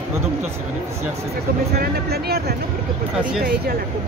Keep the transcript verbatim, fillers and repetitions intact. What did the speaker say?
Productos y beneficiarse. O sea, comenzarán a planearla, ¿no? Porque pues ahorita Así es. Ella la